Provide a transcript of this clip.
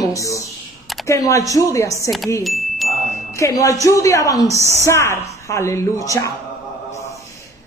Que nos ayude a seguir, que nos ayude a avanzar. Aleluya.